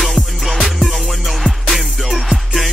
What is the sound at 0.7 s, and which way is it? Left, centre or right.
Music, centre.